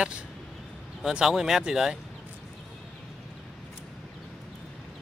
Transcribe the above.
Hơn 60 m gì đấy.